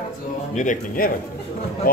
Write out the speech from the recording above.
Min räkning är verkligen.